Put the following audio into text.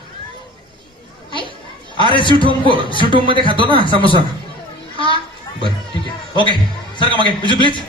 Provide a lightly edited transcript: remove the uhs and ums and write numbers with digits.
काय? अरे, sweet home, sweet home मध्ये खातो ना समोसा. हा. बर, ठीक आहे. ओके सर, का मागे म्युझिक प्लीज.